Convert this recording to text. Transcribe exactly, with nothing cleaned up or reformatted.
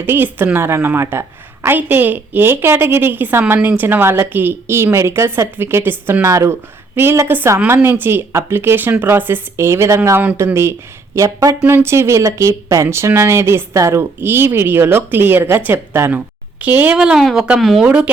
ఇస్తున్నారన్నమాట. అయితే ఏ కేటగిరీకి సంబంధించిన వాళ్ళకి ఈ మెడికల్ సర్టిఫికేట్ ఇస్తున్నారు, వీళ్ళకి సంబంధించి అప్లికేషన్ ప్రాసెస్ ఏ విధంగా ఉంటుంది, ఎప్పటి నుంచి వీళ్ళకి పెన్షన్ అనేది ఇస్తారు, ఈ వీడియోలో క్లియర్గా చెప్తాను. కేవలం ఒక మూడు.